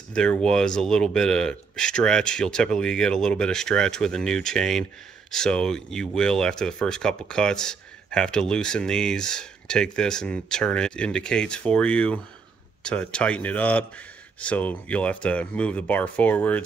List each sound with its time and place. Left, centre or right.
0.1 s speech: centre